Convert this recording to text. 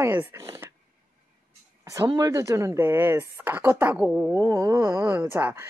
선물도 주는데 깎았다고. 자.